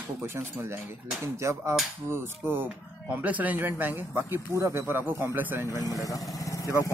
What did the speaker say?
आपको क्वेश्चंस मिल जाएंगे। लेकिन जब आप उसको कॉम्प्लेक्स अरेंजमेंट में आएंगे, बाकी पूरा पेपर आपको कॉम्प्लेक्स अरेंजमेंट मिलेगा। जब आप